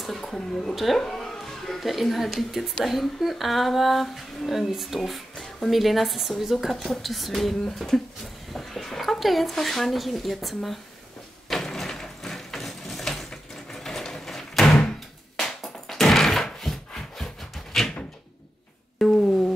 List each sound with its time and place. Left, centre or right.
0.0 s a woman's voice: centre
0.7 s music: centre
1.8 s speech: centre
11.4 s a sound: centre
18.9 s music: centre